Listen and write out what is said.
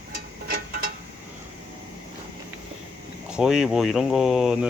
거의 뭐 이런 거는.